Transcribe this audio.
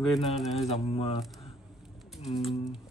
Lên dòng.